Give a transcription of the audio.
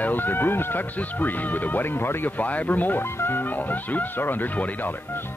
The groom's tux is free with a wedding party of 5 or more. All suits are under $20.